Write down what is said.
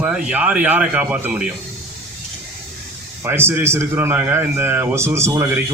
யார் யாரை காப்பாற்ற முடியும்? ஃபயர் சர்வீஸ் இருக்கிறோம் நாங்கள். இந்த ஒசூர் சூளகிரிக்கு.